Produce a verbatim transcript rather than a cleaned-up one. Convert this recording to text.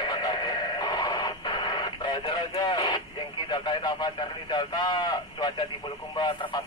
Terima kasih. Raja Raja, Yankee Delta Alpha Charlie Delta, cuaca di Bulukumba terpantau.